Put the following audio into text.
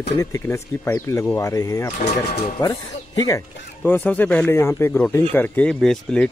इतनी थिकनेस की पाइप लगवा रहे हैं अपने घर के ऊपर, ठीक है। तो सबसे पहले यहाँ पे ग्रोटिंग करके बेस प्लेट